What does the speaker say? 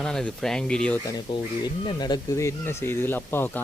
ஆனால் இது Frank video தானே போகுது. என்ன நடக்குது, என்ன செய்யுது? இல்லை அப்பாவை.